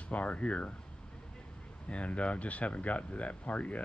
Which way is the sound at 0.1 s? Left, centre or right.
Left.